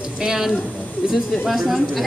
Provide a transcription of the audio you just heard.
And is this the last one?